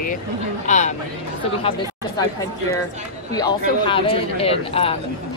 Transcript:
So we have this iPad here. We also have it in.